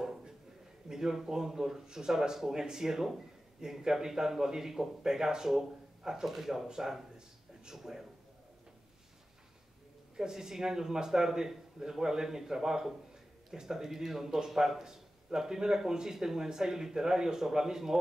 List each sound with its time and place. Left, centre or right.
0.0 s a sound: centre
0.8 s a man's voice: centre
10.1 s a man's voice: centre